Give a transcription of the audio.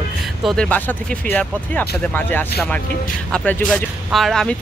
তো ওদের বাসা থেকে ফেরার পথেই আপনাদের মাঝে আসলাম আর কি। আপনার যোগাযোগ আর আমি।